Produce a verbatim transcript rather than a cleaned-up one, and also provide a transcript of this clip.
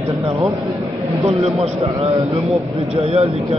درناهم. نظن le match تاع le MOB بجاية اللي كان.